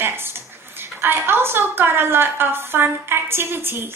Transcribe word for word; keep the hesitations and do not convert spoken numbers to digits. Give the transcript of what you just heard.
Best. I also got a lot of fun activities.